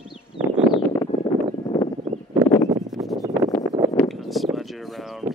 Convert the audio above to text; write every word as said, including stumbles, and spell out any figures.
Kind of smudge it around.